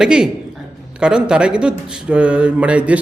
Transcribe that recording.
নাকি? কারণ তারাই কিন্তু মানে দেশ।